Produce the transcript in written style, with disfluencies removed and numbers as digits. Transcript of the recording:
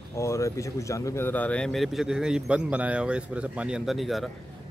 और पीछे कुछ जानवर भी नज़र आ रहे हैं। मेरे पीछे देख रहे हैं ये बंद बनाया हुआ है, इस वजह से पानी अंदर नहीं जा रहा।